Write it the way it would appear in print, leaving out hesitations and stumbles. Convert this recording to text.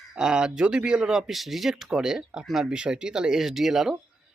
যদি BLR office reject করে আপনার বিষয়টি, তাহলে এসডিএলআরও।